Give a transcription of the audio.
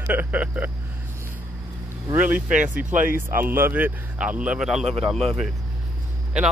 Really fancy place. I love it. I love it. I love it. I love it. And I